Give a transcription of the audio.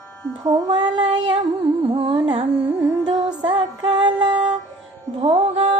భువలయమునందు సకల భోగ.